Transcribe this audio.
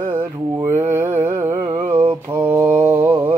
whereupon.